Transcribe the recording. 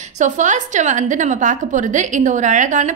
so first வந்து நம்ம பார்க்க போகிறது இந்த ஒரு அழகான